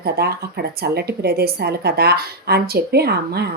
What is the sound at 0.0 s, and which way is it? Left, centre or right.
Speech, right.